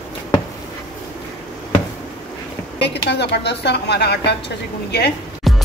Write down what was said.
ये कितना ज़बरदस्त हमारा आटा अच्छे से गुन गया है।